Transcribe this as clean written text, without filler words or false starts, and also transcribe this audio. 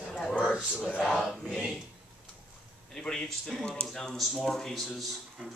Works without me. Anybody interested in one of those? Down in the smaller pieces.